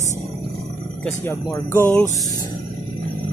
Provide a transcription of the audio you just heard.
Because you have more goals.